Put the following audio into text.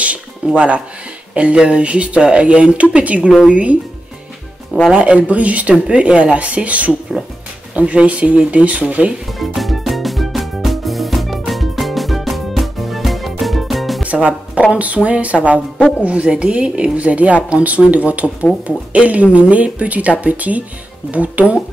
Voilà, elle y a un tout petit glowy. Voilà, elle brille juste un peu et elle est assez souple. Donc je vais essayer d'insorer. Ça va prendre soin, ça va beaucoup vous aider et vous aider à prendre soin de votre peau pour éliminer petit à petit boutons.